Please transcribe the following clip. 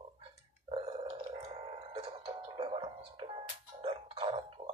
እንደተፈተኑት ሁሉ የአማራ ሕዝብ ደግሞ እንዳልኩት ከአራቱ።